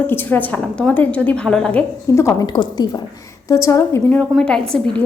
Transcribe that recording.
কিছুটা ছাড়লাম। তোমাদের যদি ভালো লাগে কিন্তু কমেন্ট করতেই পারো। তো চলো, বিভিন্ন রকমের টাইলসের ভিডিও।